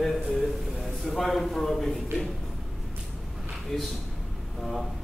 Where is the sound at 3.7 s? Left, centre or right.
Centre.